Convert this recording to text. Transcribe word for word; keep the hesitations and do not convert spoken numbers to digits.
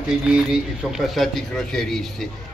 Ieri sono passati i crocieristi.